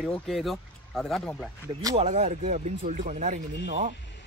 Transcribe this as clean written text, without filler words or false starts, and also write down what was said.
Okay, ஏதோ அதை காட்டுமாப்ல, இந்த வியூ அழகா இருக்கு அப்படின்னு சொல்லிட்டு கொஞ்ச நேரம் இங்கே நின்னோம்.